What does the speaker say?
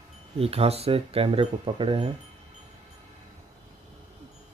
एक हाथ से कैमरे को पकड़े हैं।